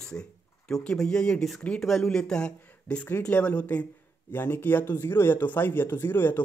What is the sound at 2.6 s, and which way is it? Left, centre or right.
Speech, left.